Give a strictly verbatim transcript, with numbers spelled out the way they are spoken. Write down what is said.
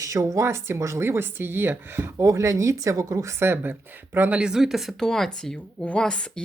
Що у вас ці можливості є. Огляніться вокруг себе, проаналізуйте ситуацію. У вас.